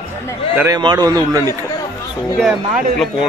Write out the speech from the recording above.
நிறைய மாடு வந்து உள்ளே நிற்கும். ஸோ உள்ளே போகணும்.